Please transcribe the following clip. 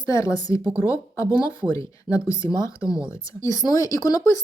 Стерла свій покров або мафорій над усіма, хто молиться. Існує іконописний.